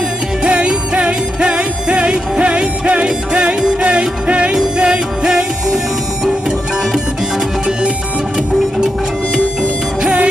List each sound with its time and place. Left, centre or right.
0.4 s music: right